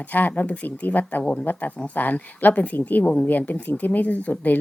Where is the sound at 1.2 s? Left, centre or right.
Left.